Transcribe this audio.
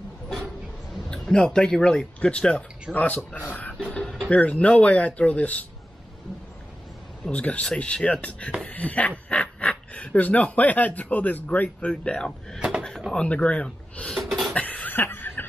No, thank you, really. Good stuff. Sure. Awesome. There is no way I'd throw this. I was going to say shit. There's no way I'd throw this great food down on the ground.